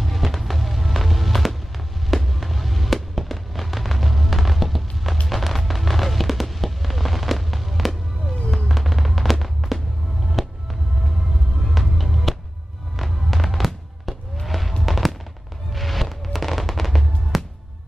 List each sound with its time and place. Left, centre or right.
0.0 s music: centre
2.0 s fireworks: centre
10.2 s music: centre
13.3 s fireworks: centre